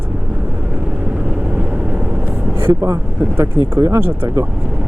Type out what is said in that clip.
Chyba tak nie kojarzę tego.